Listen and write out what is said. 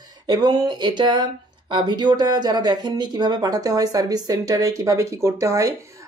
এবং এটা ভিডিওটা যারা দেখেননি কিভাবে পাঠাতে হয় সার্ভিস সেন্টারে, কিভাবে কি করতে হয়,